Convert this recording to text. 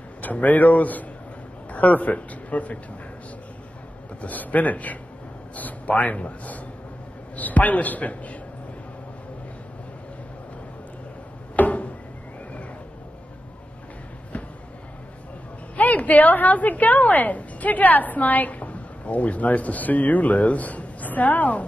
Tomatoes, perfect. Perfect tomatoes. But the spinach, spineless. Spineless spinach. Hey, Bill, how's it going? Two drafts, Mike. Always nice to see you, Liz. So,